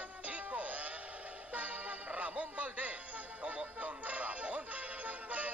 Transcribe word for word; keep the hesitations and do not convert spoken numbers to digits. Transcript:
Chico. Ramón Valdés como Don Ramón.